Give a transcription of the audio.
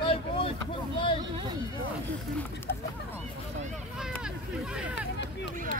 Play, boys, quick play.